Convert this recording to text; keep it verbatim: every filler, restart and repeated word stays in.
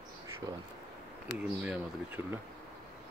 Şu an zoomlayamadı bir türlü.